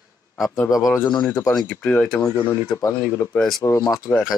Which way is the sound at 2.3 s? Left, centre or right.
Left.